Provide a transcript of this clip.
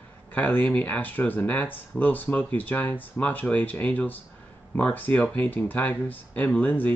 Kylie Amy Astros and Nats, Lil Smokies Giants, Macho H Angels, Mark CL Painting Tigers, M. Lindsay.